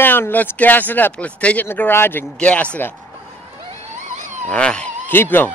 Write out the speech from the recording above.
Down, let's gas it up. Let's take it in the garage and gas it up. All right, keep going.